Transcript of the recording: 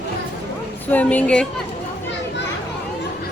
Swimming आहे.